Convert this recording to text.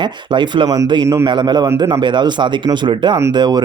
லைஃப்பில் வந்து இன்னும் மேலே மேலே வந்து நம்ம ஏதாவது சாதிக்கணும்னு சொல்லிட்டு அந்த ஒரு.